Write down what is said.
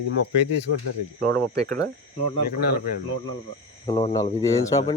ఇది 30 తీసుకుంటున్నారు. ఇది 130 ఇక్కడ. ఇక్కడ 40 అండి. 140. 140. ఇది ఏం షాప్ అండి?